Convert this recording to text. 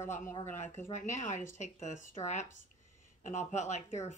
A lot more organized, because right now I just take the straps and I'll put like 3 or